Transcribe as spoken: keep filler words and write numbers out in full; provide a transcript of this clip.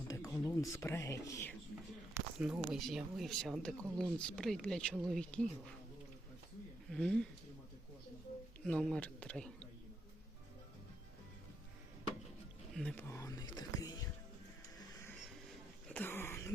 Одеколон спрей. Новий з'явився одеколон спрей для чоловіків. М? Номер три. Непоганий такий. Так.